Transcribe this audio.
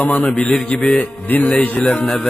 Zamanı bilir gibi dinleyicilerine.